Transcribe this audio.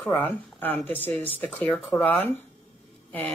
Quran. This is the clear Quran.